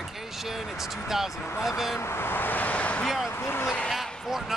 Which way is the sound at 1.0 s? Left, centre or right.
Centre.